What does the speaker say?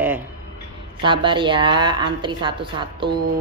Sabar ya, antri satu-satu.